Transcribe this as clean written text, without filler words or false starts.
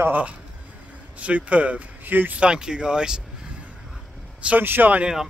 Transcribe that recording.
Superb. Huge thank you guys. Sun's shining, I'm